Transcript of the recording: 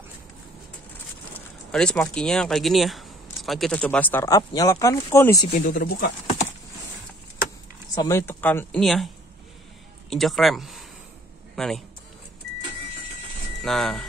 Tadi smart key-nya kayak gini ya. Sekarang kita coba start up, nyalakan kondisi pintu terbuka. Sampai tekan ini ya, injak rem. Nah nih. Nah,